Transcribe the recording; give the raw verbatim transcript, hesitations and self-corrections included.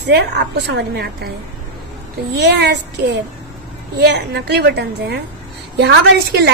से आपको समझ में आता है। तो ये है इसके, ये नकली बटन हैं। यहाँ पर इसकी।